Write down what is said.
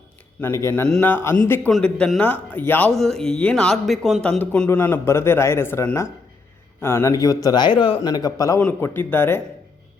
ನನಗೆ ನನ್ನ ಅಂದುಕೊಂಡಿದ್ದನ್ನು ಯಾವುದು ಏನು ಆಗಬೇಕು ಅಂತ ಅಂದುಕೊಂಡು ನಾನು ಬರದೆ ರಾಯರ ಹೆಸರನ್ನು, ನನಗಿವತ್ತು ರಾಯರು ನನಗೆ ಫಲವನ್ನು ಕೊಟ್ಟಿದ್ದಾರೆ.